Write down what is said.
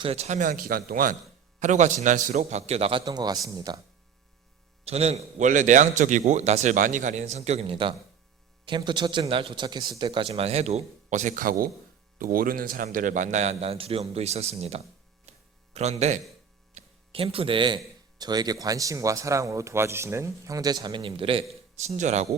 참여한 기간 동안 하루가 지날수록 바뀌어 나갔던 것 같습니다. 저는 원래 내향적이고 낯을 많이 가리는 성격입니다. 캠프 첫째 날 도착했을 때까지만 해도 어색하고 또 모르는 사람들을 만나야 한다는 두려움도 있었습니다. 그런데 캠프 내에 저에게 관심과 사랑으로 도와주시는 형제 자매님들의 친절하고